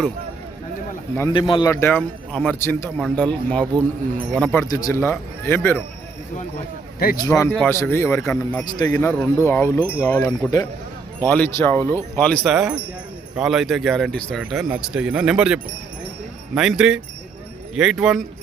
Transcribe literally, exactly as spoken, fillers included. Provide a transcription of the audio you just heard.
Nandimalla dam, Amarchinta mandal, Mahabub Wanaparthy జిల్లా. ఏం పేరు? రిజ్వాన్ పాషవి. ఎవరికన్నా నచ్చితే గిన రెండు ఆవులు కావాలనుకుంటే, పాలిచ్చే ఆవులు, పాలిస్తాయా? పాలు అయితే గ్యారంటీ ఇస్తాడట. నచ్చితే గిన నెంబర్ చెప్పు. Nine three eight one.